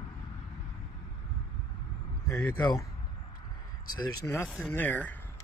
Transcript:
There you go. So there's nothing there.